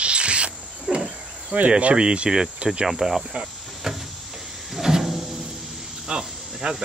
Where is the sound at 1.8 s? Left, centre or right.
Right.